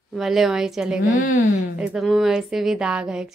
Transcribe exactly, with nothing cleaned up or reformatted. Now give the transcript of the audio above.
भले वहीं चले गए। हम्म। एक तो मुँह में ऐसे भी दाग है।